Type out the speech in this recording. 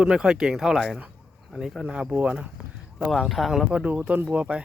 ดไม่ค่อยเก่งเท่าไหร่เนาะอันนี้ก็นาบัวเนาะ ระหว่างทางเราก็ดูต้นบัวไป